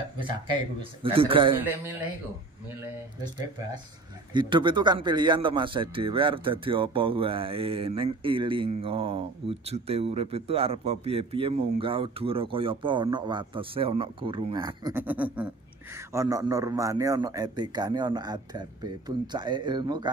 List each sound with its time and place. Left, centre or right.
0.2 s a man's voice: centre
4.3 s a man's voice: centre